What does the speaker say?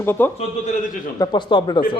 কত? 14তে registration. Papers তো update আছে।